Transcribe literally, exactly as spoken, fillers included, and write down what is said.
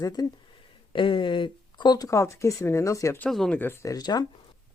Edin. Ee, koltuk altı kesimini nasıl yapacağız onu göstereceğim.